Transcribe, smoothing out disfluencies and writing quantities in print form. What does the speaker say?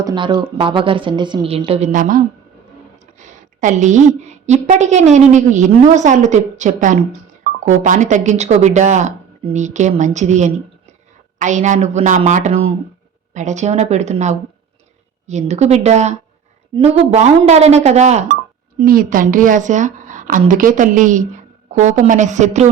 అవుతున్నారో బాబాగారి సందేశం ఏంటో విందామా? తల్లి, ఇప్పటికే నేను నీకు ఎన్నోసార్లు చెప్పాను, కోపాన్ని తగ్గించుకో బిడ్డా, నీకే మంచిది అని. అయినా నువ్వు నా మాటను పెడచెవిన పెడుతున్నావు. ఎందుకు బిడ్డా? నువ్వు బావుండాలనే కదా నీ తండ్రి ఆశ. అందుకే తల్లి, కోపమనే శత్రువు.